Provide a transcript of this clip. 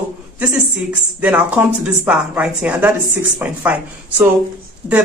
This is 6, then I'll come to this bar right here, and that is 6.5. So the